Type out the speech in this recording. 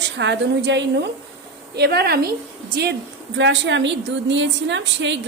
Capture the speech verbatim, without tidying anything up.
স্বাদ অনুযায়ী নুন। এবার আমি যে গ্লাসে আমি দুধ নিয়েছিলাম সেই।